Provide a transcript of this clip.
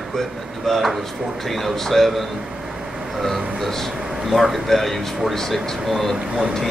Equipment divider was 1407. The market value is 46,110.